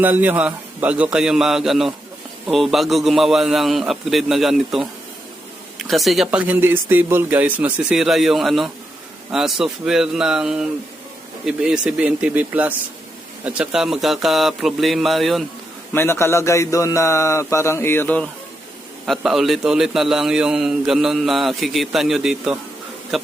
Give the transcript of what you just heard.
Nyo ha, bago kayo mag ano o bago gumawa ng upgrade na ganito. Kasi kapag hindi stable guys, masisira yung ano software ng ABS-CBN TV Plus. At saka magkaka-problema yun. May nakalagay doon na parang error. At paulit-ulit na lang yung ganun na kikita nyo dito.